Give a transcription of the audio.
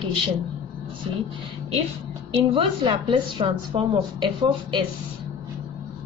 See, if inverse Laplace transform of f of s.